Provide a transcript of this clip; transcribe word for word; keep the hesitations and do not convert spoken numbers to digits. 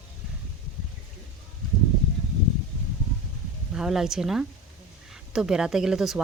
ভালো লাগছে না? তো বেড়াতে গেলে তো সবাই।